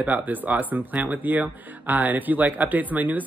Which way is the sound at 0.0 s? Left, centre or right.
Right.